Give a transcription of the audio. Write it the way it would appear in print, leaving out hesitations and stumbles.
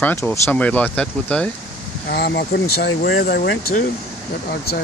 Front or somewhere like that, would they? I couldn't say where they went to, but I'd say.